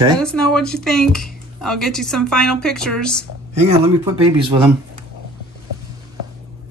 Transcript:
Let us know what you think. I'll get you some final pictures. Hang on, let me put babies with them.